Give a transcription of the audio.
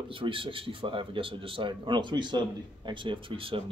365, I guess I decided, or no, 370. I actually have 370.